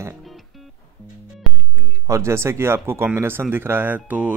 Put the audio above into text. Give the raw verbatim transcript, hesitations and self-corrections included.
हैं। और जैसे कि आपको कॉम्बिनेशन दिख रहा है तो।